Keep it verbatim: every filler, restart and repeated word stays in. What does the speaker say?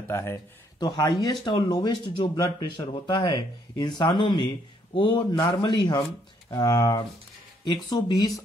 है। तो हाईएस्ट और लोवेस्ट जो ब्लड प्रेशर होता है इंसानों में, वो नॉर्मली हम एक सौ बीस।